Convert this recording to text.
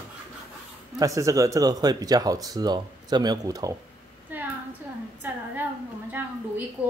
但是这个会比较好吃哦，这没有骨头。对啊，这个很赞的，像我们这样卤一锅。